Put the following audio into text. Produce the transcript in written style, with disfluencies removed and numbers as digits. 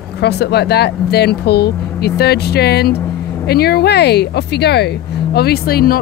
Cross it like that, then pull your third strand and you're away, off you go. Obviously not.